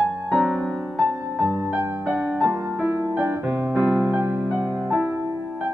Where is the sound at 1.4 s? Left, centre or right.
Right.